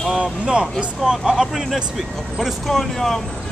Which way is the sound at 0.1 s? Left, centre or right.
Centre.